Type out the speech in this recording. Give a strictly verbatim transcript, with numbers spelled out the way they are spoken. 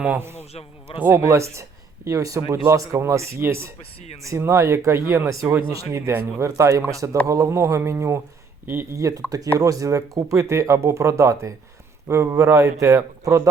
Воно вже в рази Область. І ось, будь ласка, у нас є ціна, яка є на сьогоднішній день. Вертаємося до головного меню. І є тут такий розділ, як "Купити або продати". Ви вибираєте продати.